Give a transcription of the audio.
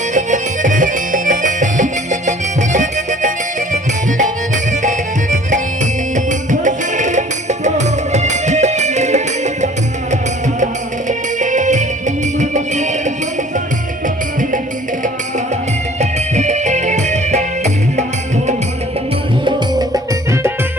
তুমি মাগো সুখের সংসার অন্ধকারের চিতা। তুমি মাগো ভারতবর্ষ।